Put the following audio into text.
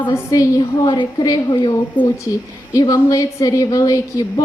Сині гори кригою окуті, і вам, лицарі великі,